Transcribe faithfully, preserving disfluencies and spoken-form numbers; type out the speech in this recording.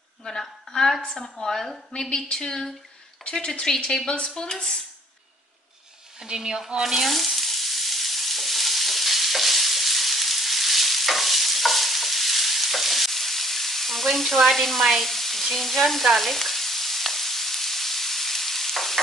I'm gonna add some oil, maybe two, two to three tablespoons. Add in your onions. I'm going to add in my ginger and garlic.